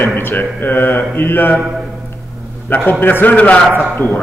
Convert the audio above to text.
Semplice, la compilazione della fattura.